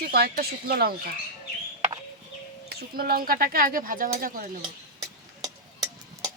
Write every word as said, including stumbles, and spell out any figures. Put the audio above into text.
কয়েকটা শুকনো লঙ্কা, শুকনো লঙ্কাটাকে আগে ভাজা ভাজা করে নেব।